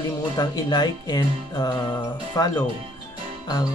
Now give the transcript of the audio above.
Kalimutang i-like and follow ang